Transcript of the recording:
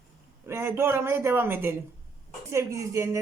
Ve doğramaya devam edelim. Sevgili izleyenler.